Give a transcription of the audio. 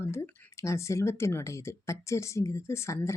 வந்து செல்வத்தினுடையது. பச்சரிசிங்கிறது சந்திரன்.